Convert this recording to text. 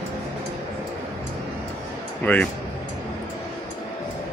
Rayon.